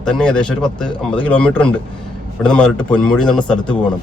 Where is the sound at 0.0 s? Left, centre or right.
Centre.